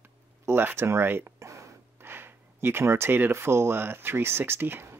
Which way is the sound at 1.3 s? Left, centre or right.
Right.